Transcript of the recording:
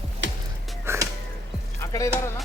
ಆ ಕಡೆ ಇದಾರಲ್ಲ.